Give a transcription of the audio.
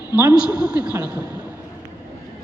মানুষের পক্ষে খাড়া থাকো।